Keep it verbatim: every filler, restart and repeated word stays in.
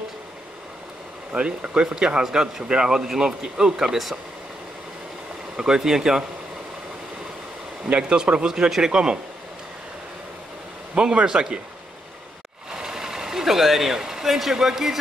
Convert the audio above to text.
Ali, a coifa aqui é rasgada. Deixa eu virar a roda de novo aqui. Ô, cabeção. A coifinha aqui, ó. E aqui tem os parafusos que eu já tirei com a mão. Vamos conversar aqui. Então, galerinha, a gente chegou aqui.